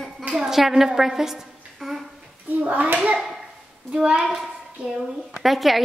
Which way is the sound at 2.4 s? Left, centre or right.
Right.